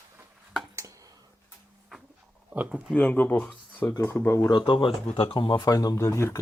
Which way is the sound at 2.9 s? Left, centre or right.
Left.